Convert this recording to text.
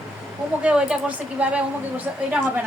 অমুকে ওইটা করছে কিভাবে, অমুকে করছে, ওইটা হবে না।